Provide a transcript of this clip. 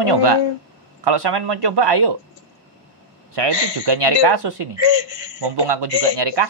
Nyoba? Kalau sampean mau coba, ayo. Saya itu juga nyari kasus ini. Mumpung aku juga nyari kasus.